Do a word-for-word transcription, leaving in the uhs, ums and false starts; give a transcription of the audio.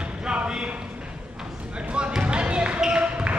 Good job, D. Come on, D.